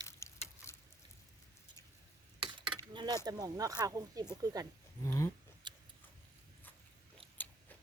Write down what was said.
นั่นแหละแต่หม่องเนาะ ค่าครองชีพบ่คือกัน